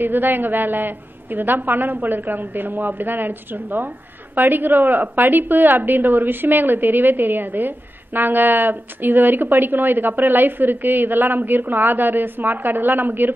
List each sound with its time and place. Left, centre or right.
0.0 s a woman's voice: right